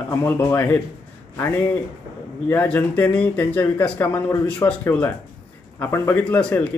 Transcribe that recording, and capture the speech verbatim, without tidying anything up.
अमोल भाऊ आहेत आणि या जनतेने त्यांच्या विकास कामांवर विश्वास ठेवला. आपण बघितलं असेल की.